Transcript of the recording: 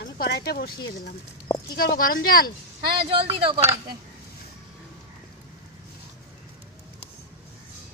আমি কড়াইটা বসিয়ে দিলাম। কি করবো, গরম জল? হ্যাঁ, জল দিয়ে দাও কড়াইতে।